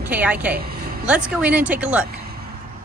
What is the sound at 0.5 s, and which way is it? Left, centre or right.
Speech, right.